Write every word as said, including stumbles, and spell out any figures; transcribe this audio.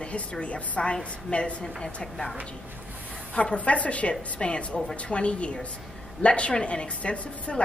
The history of science, medicine, and technology. Her professorship spans over twenty years, lecturing an extensive selection.